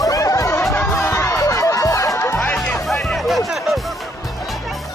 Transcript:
快一点，快一点。